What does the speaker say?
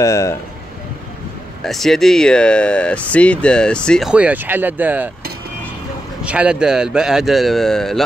سيدي السيد خويا، شحال هذا؟